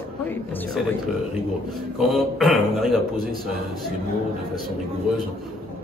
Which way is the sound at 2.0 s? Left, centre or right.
Centre.